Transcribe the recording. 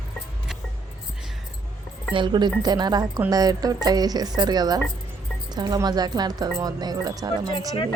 నెల కూడా ఇంతేనా రాకుండా ఎట్లా ఇట్లా చేసేస్తారు కదా. చాలా మజాకులాడుతుంది మా వదిన కూడా, చాలా మంచిది.